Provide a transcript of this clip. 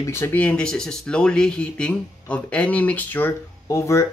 Ibig sabihin, this is slowly heating of any mixture over